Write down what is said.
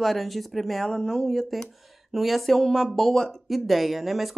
Laranja e espremer ela não ia ser uma boa ideia, né? Mas